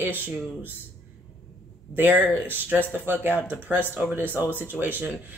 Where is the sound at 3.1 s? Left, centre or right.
Right.